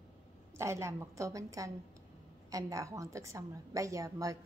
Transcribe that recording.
Đây là một tô bánh canh em đã hoàn tất xong rồi. Bây giờ mời.